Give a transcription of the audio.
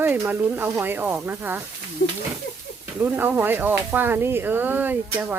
ยมาลุ้นเอาหอยออกนะคะ ลุ้นเอาหอยออกป้านี่เอ้ยจะไหว